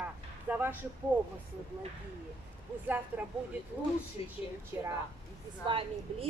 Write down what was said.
За ваши помыслы благие. Пусть завтра будет лучше, чем вчера. И с вами близко.